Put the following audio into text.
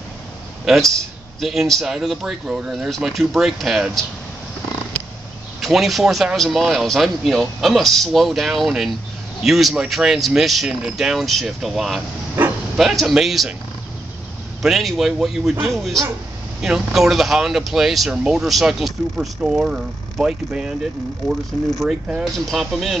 That's the inside of the brake rotor, and there's my two brake pads. 24,000 miles. I must slow down and use my transmission to downshift a lot. But that's amazing. But anyway, what you would do is, go to the Honda place or Motorcycle Superstore or Bike Bandit and order some new brake pads and pop them in.